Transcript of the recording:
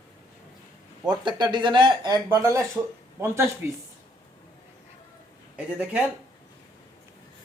প্রত্যেকটা ডিজাইনে এক বান্ডালে 50 পিস। এই যে দেখেন।